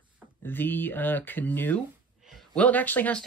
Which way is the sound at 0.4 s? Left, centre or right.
Centre.